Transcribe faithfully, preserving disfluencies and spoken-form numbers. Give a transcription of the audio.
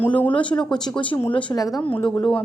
মূলোগুলো ছিল কচি কচি মূলো ছিল একদম, মূলোগুলোও।